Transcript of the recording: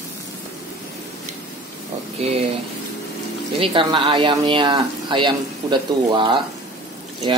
Oke, ini karena ayam udah tua ya.